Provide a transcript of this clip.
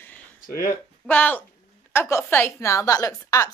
So yeah. Well, I've got faith now. That looks absolutely.